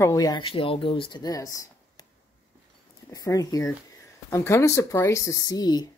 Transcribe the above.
Probably actually all goes to this. At the front here. I'm kind of surprised to see.